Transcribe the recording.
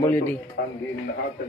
Ang ginhatag.